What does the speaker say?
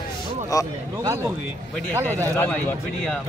बढ़िया भाई, बढ़िया।